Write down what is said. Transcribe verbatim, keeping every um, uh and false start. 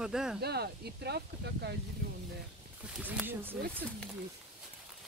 Да. Да, и травка такая зеленая. Ее косят здесь.